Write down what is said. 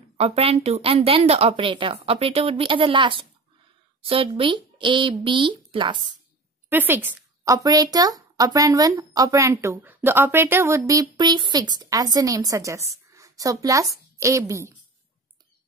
Operand 2, and then the operator. Operator would be at the last. So it would be AB plus. Prefix, operator, operand 1, operand 2. The operator would be prefixed as the name suggests. So plus AB.